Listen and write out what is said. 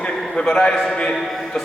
Вибирає собі то.